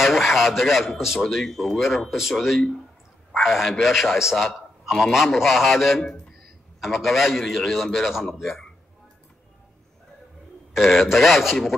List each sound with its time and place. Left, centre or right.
0.0 s a man's voice: centre
10.7 s a man's voice: centre